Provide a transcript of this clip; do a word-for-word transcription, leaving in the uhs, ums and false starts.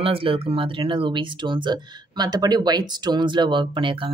கார்னர்ஸில் இருக்க மாதிரியான Ruby stones, மற்றபடி ஒயிட் ஸ்டோன்ஸில் ஒர்க் பண்ணியிருக்காங்க.